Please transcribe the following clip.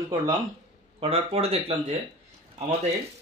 করলাম, করার পরে দেখলাম যে আমাদের